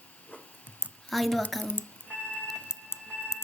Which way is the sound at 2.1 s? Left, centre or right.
Centre.